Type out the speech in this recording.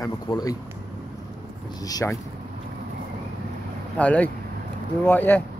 Camera quality, which is a shame. Hello, Lee. You all right, yeah?